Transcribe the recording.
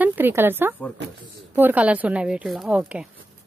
Three colours? Four colours. Four colours ఉన్నాయి వీటిలో. Okay.